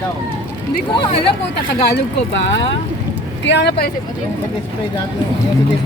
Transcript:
Hindi ko nga alam kung tatagalog ko ba. Kaya napaisip ko. Yung sa display dati, yung sa.